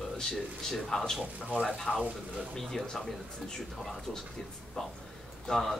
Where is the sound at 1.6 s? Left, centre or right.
Centre.